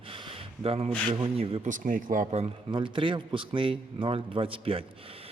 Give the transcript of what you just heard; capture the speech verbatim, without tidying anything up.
В даному двигуні випускний клапан нуль три, впускний нуль двадцять п'ять.